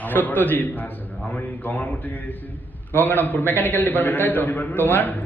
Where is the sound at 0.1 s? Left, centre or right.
Left.